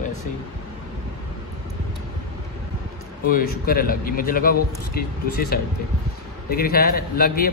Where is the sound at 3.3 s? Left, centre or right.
Left.